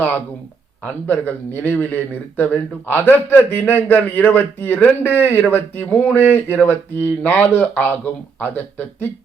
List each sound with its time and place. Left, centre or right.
1.0 s speech: left